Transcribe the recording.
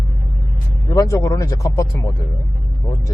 일반적으로는 이제 comfort 모드로 이제.